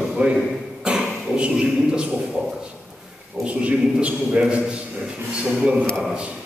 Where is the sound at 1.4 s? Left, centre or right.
Centre.